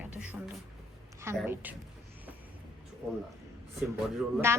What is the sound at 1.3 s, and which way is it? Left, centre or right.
Speech, centre.